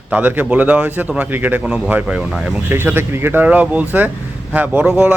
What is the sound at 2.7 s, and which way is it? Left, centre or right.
Speech, right.